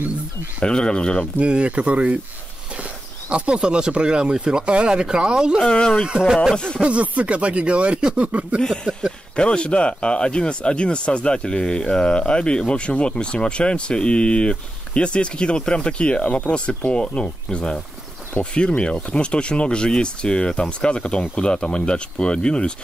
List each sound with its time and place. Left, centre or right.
0.6 s speech: centre
1.4 s speech: right
5.7 s speech: centre
6.0 s speech: centre
6.5 s speech: centre
6.8 s speech: right
8.5 s a sound: centre
9.3 s speech: centre